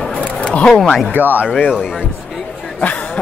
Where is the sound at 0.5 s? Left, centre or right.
Left.